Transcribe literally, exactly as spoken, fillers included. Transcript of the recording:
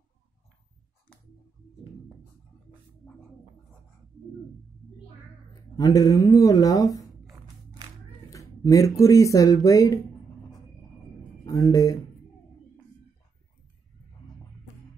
And removal of mercury sulfide and.